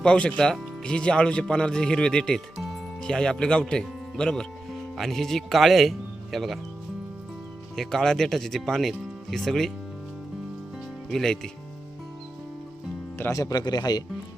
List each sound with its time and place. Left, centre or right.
0.0 s speech: centre
7.8 s speech: centre
11.1 s speech: centre
13.3 s speech: left